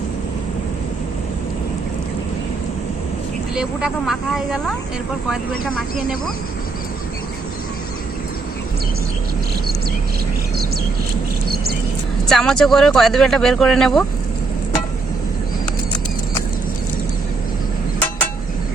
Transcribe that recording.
লেবুটা তো মাখা হয়ে গেল, এরপর কয়েদবেলটা মাখিয়ে নেব। চামচে করে কয়েদবেলটা বের করে নেব।